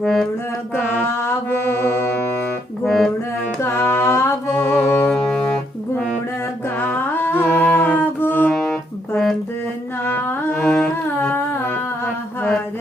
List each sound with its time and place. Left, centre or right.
0.0 s mantra: centre
0.8 s music: left
2.8 s music: centre
3.6 s music: left
4.6 s music: centre
6.7 s a sound: left
7.4 s music: centre
8.4 s music: centre
10.1 s music: left
10.5 s carnatic music: centre
11.3 s music: left